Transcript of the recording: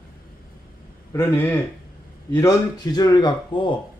그러니 이런 기준을 갖고